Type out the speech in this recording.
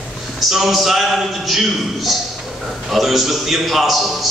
Some sided with the Jews, others with the apostles.